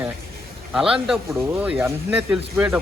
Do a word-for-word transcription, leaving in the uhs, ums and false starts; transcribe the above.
అలాంటప్పుడు వెంటనే తెలిసిపోయేటప్పుడు.